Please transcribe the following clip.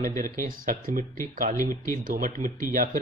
दे रखे हैं, सख्त मिट्टी, काली मिट्टी, दोमट मिट्टी या फिर।